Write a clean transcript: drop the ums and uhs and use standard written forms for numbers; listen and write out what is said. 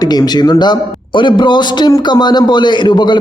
ചെയ്യുന്നുണ്ട്. ഒരു ബ്രോസ്ട്രീം കമാനം പോലെ.